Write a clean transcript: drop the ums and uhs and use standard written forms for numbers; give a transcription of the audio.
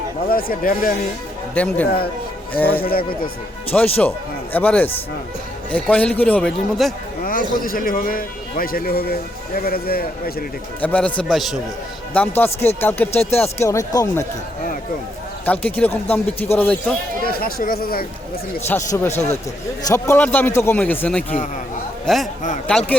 বাজার আজকে dam ড্যামই। Dam dam. 600 টাকা কইতেছে। 600 এভারেজ। হ্যাঁ। কয় হেলি করে হবে এটির মধ্যে? হ্যাঁ, 25 হেলি হবে, 22 হেলি হবে, এবারে যে 22 হেলি ঠিক। এভারেজে 22 হবে। দাম তো আজকে কালকের চাইতে আজকে অনেক কম নাকি? হ্যাঁ, কম। কালকে কিরকম দাম বিক্রি করা যাইতো? এটা 700 বেচা যায়, বেচেন গেছে। 700 বেচা যাইতো। সব কলার দামই তো কমে গেছে নাকি? হ্যাঁ। হ্যাঁ, কালকে।